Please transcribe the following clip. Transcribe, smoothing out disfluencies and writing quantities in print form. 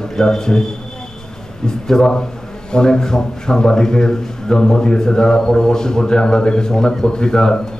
যাচ্ছে। ইত্তেফাক অনেক সাংবাদিকের জন্ম দিয়েছে, যারা পরবর্তী পর্যায়ে আমরা দেখেছি অনেক পত্রিকার।